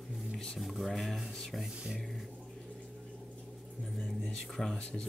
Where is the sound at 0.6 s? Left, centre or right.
Centre.